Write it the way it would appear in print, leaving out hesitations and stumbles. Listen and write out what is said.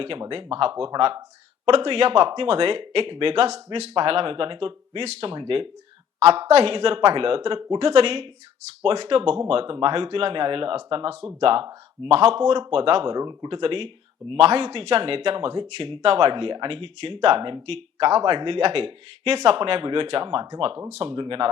महापालिकेमध्ये महापौर होणार. परंतु या बाबतीमध्ये एक वेगळाच ट्विस्ट पाहायला मिळतो आणि तो ट्विस्ट म्हणजे आत्ताही जर पाहिलं तर कुठेतरी स्पष्ट बहुमत महायुतीला मिळालेलं असताना सुद्धा महापौर पदावरून कुठेतरी महायुतीच्या नेत्यांमध्ये चिंता वाढली आहे आणि ही चिंता नेमकी का वाढलेली आहे हेच आपण या व्हिडिओच्या माध्यमातून समजून घेणार.